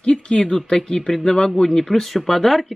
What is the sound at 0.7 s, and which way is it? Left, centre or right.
Speech, centre.